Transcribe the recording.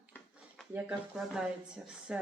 яка вкладається все.